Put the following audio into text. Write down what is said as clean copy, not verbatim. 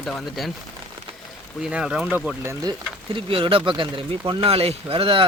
வந்துட்டேன். இப்படி நாங்கள் ரவுண்டா போட்லேருந்து திருப்பி ஒரு இடப்பக்கம் திரும்பி பொன்னாலை வரதா.